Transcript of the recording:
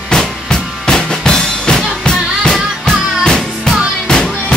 And my eyes is finally.